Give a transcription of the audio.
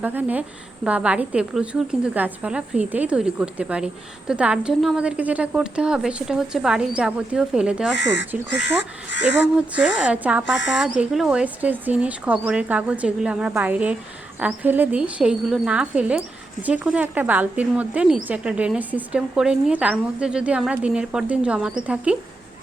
বাগানে বা বাড়িতে প্রচুর কিন্তু গাছপালা ফ্রিতেই তৈরি করতে পারি। তো তার জন্য আমাদেরকে যেটা করতে হবে সেটা হচ্ছে বাড়ির যাবতীয় ফেলে দেওয়া সবজির খোসা এবং হচ্ছে চা পাতা, যেগুলো ওয়েস্টেজ জিনিস, খবরের কাগজ যেগুলো আমরা বাইরে ফেলে দিই, সেইগুলো না ফেলে যে কোনো একটা বালতির মধ্যে নিচে একটা ড্রেনেজ সিস্টেম করে নিয়ে তার মধ্যে যদি আমরা দিনের পর দিন জমাতে থাকি।